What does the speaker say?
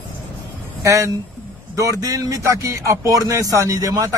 En doordien mi taki a pori nen sani, den man taki.